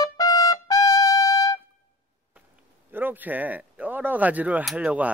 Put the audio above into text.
이렇게 여러 가지를 하려고.